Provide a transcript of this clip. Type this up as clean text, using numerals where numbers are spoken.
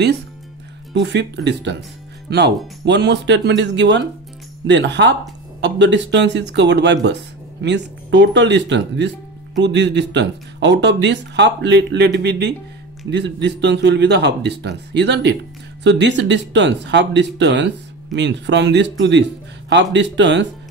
This 2/5 distance. Now one more statement is given, then half of the distance is covered by bus, means total distance, this to this distance, out of this half let be the this distance will be the half distance, isn't it? So this distance, half distance means from this to this half distance.